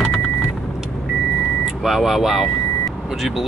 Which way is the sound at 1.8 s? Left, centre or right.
Centre.